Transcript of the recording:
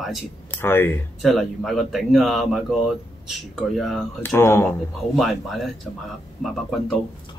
設，即係例如買個鼎啊，買個廚具啊，佢最近話好買唔買咧，就買把軍刀。